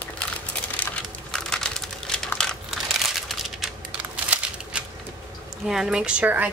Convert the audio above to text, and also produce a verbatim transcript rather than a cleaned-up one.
And make sure I